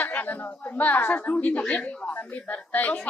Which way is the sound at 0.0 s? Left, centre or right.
Left.